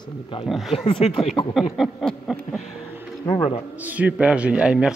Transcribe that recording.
Ça m'est arrivé. C'est très con. Donc voilà. Super, génial. Merci.